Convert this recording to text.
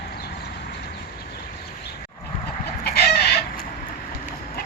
(no speech)